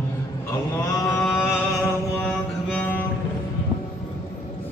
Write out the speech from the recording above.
الله أكبر.